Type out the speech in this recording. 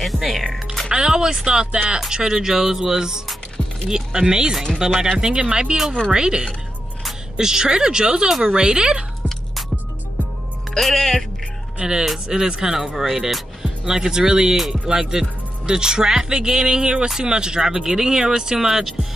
In there. I always thought that Trader Joe's was amazing, but like I think it might be overrated. Is Trader Joe's overrated? It is. It is. It is kind of overrated. Like it's really like the traffic getting here was too much. The traffic getting here was too much.